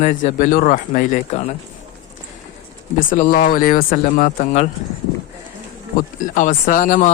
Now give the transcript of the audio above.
ജബലുർ റഹ്മയിലേക്കാണ്. നബി സല്ലല്ലാഹു അലൈഹി വസല്ലമ തങ്ങൾ അവസാനമായി.